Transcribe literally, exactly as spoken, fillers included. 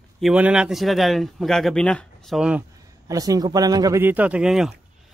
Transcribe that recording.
Iwan na natin sila dahil magagabi na. So alas singko pa lang ng gabi dito. Tignan nyo.